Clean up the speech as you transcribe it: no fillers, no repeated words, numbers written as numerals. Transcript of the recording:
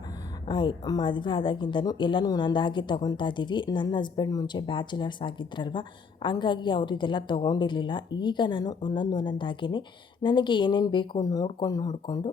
ಮದುವೆ ಆದಾಗಿಂದನೂ ಎಲ್ಲನೂ ಒಂದೊಂದಾಗಿ ತೊಗೊತಾ ಇದ್ದೀವಿ. ನನ್ನ ಹಸ್ಬೆಂಡ್ ಮುಂಚೆ ಬ್ಯಾಚುಲರ್ಸ್ ಆಗಿದ್ರಲ್ವ, ಹಂಗಾಗಿ ಅವರು ಇದೆಲ್ಲ ತೊಗೊಂಡಿರಲಿಲ್ಲ. ಈಗ ನಾನು ಒಂದೊಂದು ಒಂದೊಂದಾಗಿಯೇ ನನಗೆ ಏನೇನು ಬೇಕು ನೋಡ್ಕೊಂಡು ನೋಡಿಕೊಂಡು.